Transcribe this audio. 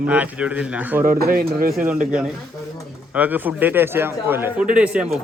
ആറ്റിറ്റ്യൂഡില്ല. ഓരോരുത്തരെ ഇൻട്രൊഡ്യൂസ് ചെയ്തുകൊണ്ടിരിക്കുകയാണ്. അവർക്ക് ഫുഡ് ടേസ്റ്റ് ചെയ്യാൻ പോലെ. ഫുഡ് ടേസ്റ്റ് ചെയ്യാൻ പോകും.